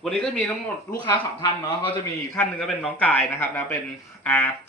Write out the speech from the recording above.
วันนี้ก็มีทั้งหมดลูกค้าสามท่านเนาะก็จะมีอีกท่านหนึ่งก็เป็นน้องกายนะครับนะเป็น